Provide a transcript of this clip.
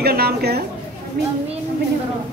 का नाम क्या है?